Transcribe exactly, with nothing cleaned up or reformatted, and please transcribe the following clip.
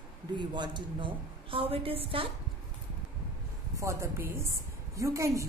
Do you want to know how it is done? For the base, you can